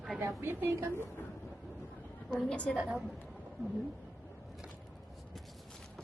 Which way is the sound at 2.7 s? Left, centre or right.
Centre.